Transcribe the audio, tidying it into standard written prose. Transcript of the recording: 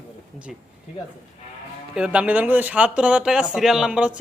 জি। ঠিক আছে। এটার দাম নির্ধারণ করেছে 77,000 টাকা, সিরিয়াল নাম্বার হচ্ছে।